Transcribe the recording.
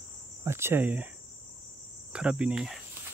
अच्छा है ये, ख़राब भी नहीं है।